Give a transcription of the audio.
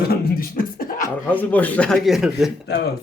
Düşmez. Arkası boşluğa geldi. Tamam.